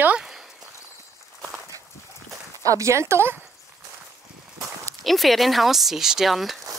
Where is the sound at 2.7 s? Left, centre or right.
Right.